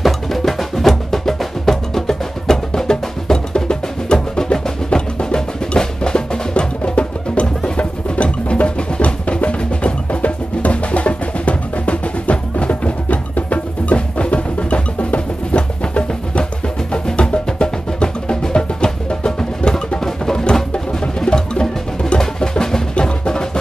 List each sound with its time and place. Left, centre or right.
0.0 s music: centre; by 23.6 s left